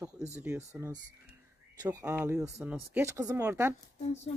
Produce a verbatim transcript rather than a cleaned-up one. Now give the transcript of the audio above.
Çok üzülüyorsunuz. Çok ağlıyorsunuz. Geç kızım oradan. Ben sonra.